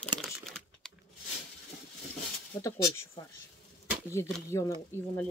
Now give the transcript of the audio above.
Короче. Вот такой еще фарш. Ядрёно его налево.